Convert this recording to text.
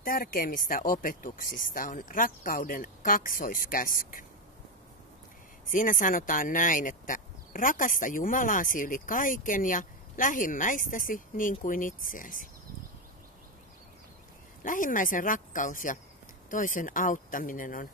Tärkeimmistä opetuksista on rakkauden kaksoiskäsky. Siinä sanotaan näin, että rakasta Jumalaasi yli kaiken ja lähimmäistäsi niin kuin itseäsi. Lähimmäisen rakkaus ja toisen auttaminen on